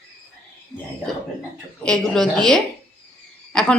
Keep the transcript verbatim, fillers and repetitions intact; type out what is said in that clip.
জায়গা হবে না ছোট। এগুলো দিয়ে এখন।